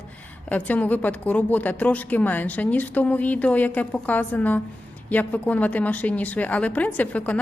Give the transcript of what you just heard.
В цьому випадку робота трошки менша, ніж в тому відео, яке показано, як виконувати машинні шви, але принцип виконання.